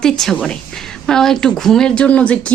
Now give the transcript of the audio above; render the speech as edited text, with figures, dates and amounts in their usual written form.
ইচ্ছা করে, মানে একটু ঘুমের জন্য যে কি।